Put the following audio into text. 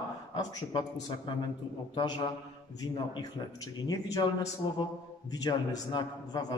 A w przypadku sakramentu ołtarza wino i chleb, czyli niewidzialne słowo, widzialny znak, dwa